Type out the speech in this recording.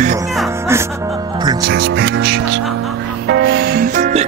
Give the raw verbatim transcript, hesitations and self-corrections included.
Princess Peach.